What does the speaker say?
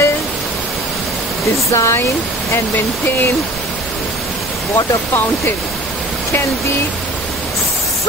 Design and maintained water fountain can be so